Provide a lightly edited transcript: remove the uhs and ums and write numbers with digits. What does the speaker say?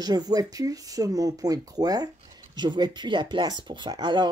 Je vois plus sur mon point de croix, je vois plus la place pour faire. Alors,